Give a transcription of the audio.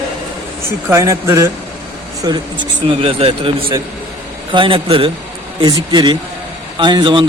Şu kaynakları şöyle iç kısmına biraz daha yatırabilirsek, kaynakları, ezikleri, aynı zamanda.